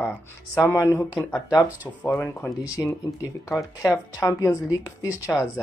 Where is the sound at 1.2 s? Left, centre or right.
Left.